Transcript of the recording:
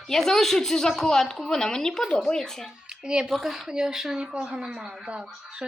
Я залишу цю закладку, вона мені подобається. Ні, поки що нікого немає, так. Що.